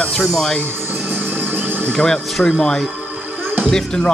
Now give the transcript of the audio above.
They go out through my left and right.